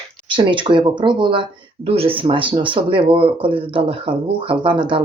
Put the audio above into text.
Пшеничку я попробувала, дуже смачно, особливо коли додала халву, халва надала.